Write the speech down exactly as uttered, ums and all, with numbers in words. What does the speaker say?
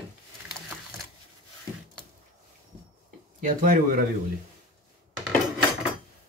И отвариваю равиоли.